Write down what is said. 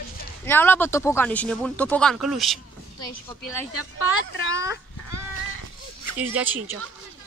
Ne-am luat, bă, topogan, ești nebun? Topogan, căluș. Tu ești copilaș de-a patra. Ești de-a cincea.